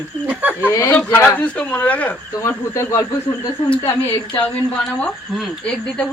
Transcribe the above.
এই খারাপ জিনিস কেউ মনে রাখে? তোমার ভূতের গল্প শুনতে শুনতে আমি এগ চাউমিন বানাবো, এগ দিতে।